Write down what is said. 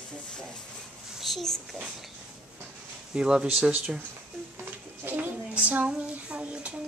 She's good. You love your sister? Mm-hmm. Can you tell me how you turn